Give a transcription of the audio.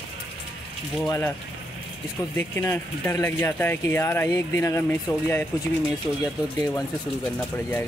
वो वाला, इसको देख के ना डर लग जाता है कि यार एक दिन अगर मिस हो गया या कुछ भी मिस हो गया तो डे 1 से शुरू करना पड़ जाएगा।